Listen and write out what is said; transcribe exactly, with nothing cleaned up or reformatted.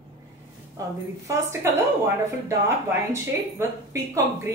Uh, the first color, wonderful dark wine shade with peacock green.